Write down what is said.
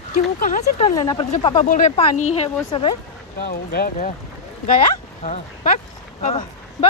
कि वो कहाँ से टर्न लेना पड़ता है जो पापा बोल रहे हैं पानी है वो सब है। कहाँ वो गया गया। गया? हाँ। बस पापा।